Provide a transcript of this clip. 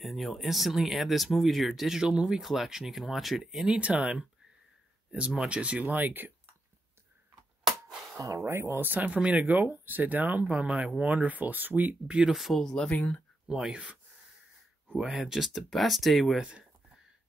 And you'll instantly add this movie to your digital movie collection. You can watch it anytime, as much as you like. All right, well, it's time for me to go sit down by my wonderful, sweet, beautiful, loving wife, who I had just the best day with.